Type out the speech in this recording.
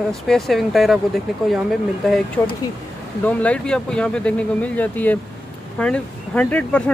Space saving tyre आपको देखने को यहाँ पे मिलता है। एक छोटी सी डोम लाइट भी आपको यहाँ पे देखने को मिल जाती है। 100%